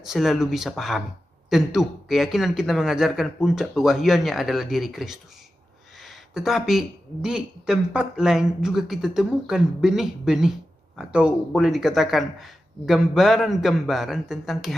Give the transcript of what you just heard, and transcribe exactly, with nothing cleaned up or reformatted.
Selalu bisa pahami. Tentu keyakinan kita mengajarkan puncak pewahyuannya adalah diri Kristus. Tetapi di tempat lain juga kita temukan benih-benih atau boleh dikatakan gambaran-gambaran tentang.